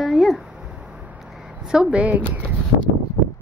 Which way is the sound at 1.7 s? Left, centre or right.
Centre.